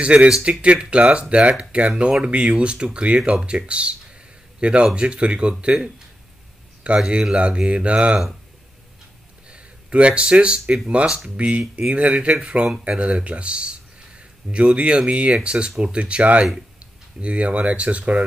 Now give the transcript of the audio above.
Is a restricted class that cannot be used to create objects, যেটা object তৈরি করতে কাজে লাগে না। To access it must be inherited from another class. যদি আমি অ্যাক্সেস করতে চাই, যদি আমার অ্যাক্সেস করার